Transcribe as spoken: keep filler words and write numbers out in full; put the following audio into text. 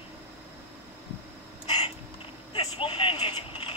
This will end it!